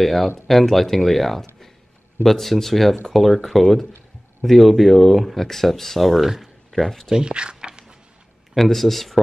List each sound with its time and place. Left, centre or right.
0.0 s speech: centre
6.2 s speech: centre
6.7 s speech: centre
7.1 s speech: centre
8.5 s speech: centre